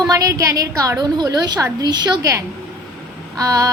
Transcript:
প্রমাণের জ্ঞানের কারণ হলো সাদৃশ্য জ্ঞান।